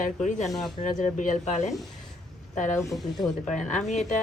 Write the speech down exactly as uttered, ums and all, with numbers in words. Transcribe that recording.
করি যেন আপনারা যারা বিড়াল পালেন তারা উপকৃত হতে পারেন। আমি এটা।